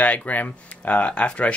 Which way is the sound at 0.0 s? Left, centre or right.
Left.